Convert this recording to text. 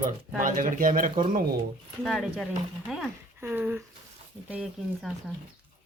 बघ, माझ्याकडे कॅमेरा करू नको. 4.5 इंच आहे का? हां. इथं 1 इंच असा.